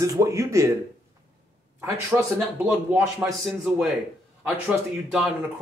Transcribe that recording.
It's what you did. I trust in that blood washed my sins away. I trust that you died on the